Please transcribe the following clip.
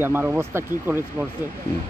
আমার অবস্থা কি করে করছে।